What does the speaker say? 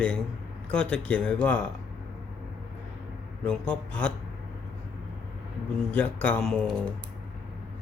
เหรียญก็จะเขียนไว้ว่า หลวงพ่อพัด บุญญกาโม